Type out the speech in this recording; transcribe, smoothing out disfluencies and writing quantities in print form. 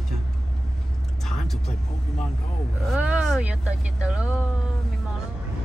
Time to play Pokemon Go. Ừ, giờ tới chị tới luôn, mình mò luôn.